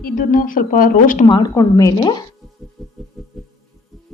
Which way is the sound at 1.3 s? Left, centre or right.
Centre.